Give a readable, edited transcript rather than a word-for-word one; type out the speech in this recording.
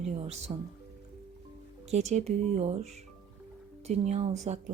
Ölüyorsun. Gece büyüyor, dünya uzaklaşıyor.